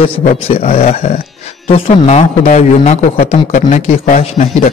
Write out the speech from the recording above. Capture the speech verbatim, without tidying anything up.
सबब से आया है। दोस्तों, ना खुदा यूना को ख़त्म करने की ख्वाहिश नहीं रखता।